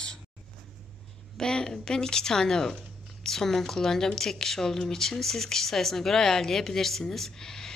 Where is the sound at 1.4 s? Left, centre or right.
Centre.